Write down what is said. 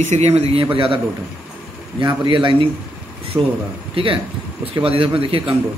इस एरिया में देखिए यहाँ पर ज़्यादा डॉट है, यहाँ पर ये लाइनिंग शो हो रहा है, ठीक है। उसके बाद इधर में देखिए कम डॉट।